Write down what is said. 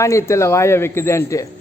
மானியத்தில் வாழ வைக்குதுன்ட்டு.